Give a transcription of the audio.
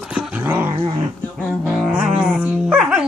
No one else will see.